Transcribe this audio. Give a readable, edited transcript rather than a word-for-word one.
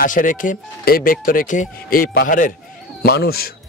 আশা রেখে, এই ব্যক্ত রেখে এই পাহাড়ের মানুষ।